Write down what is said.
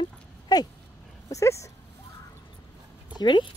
Hey, what's this? You ready?